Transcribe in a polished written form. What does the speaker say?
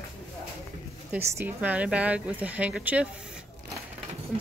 This Steve Madden bag with a handkerchief. I'm